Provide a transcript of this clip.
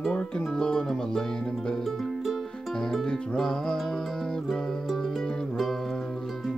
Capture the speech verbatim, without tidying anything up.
Working low and I'm a laying in bed. And it's right, right, right.